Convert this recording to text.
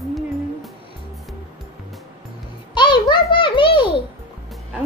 Hey, what about me?